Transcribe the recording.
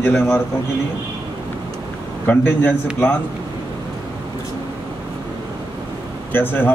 मंजिला इमारतों के लिए कंटिंजेंसी प्लान कैसे हम।